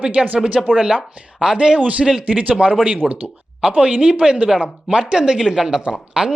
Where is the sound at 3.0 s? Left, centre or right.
Centre.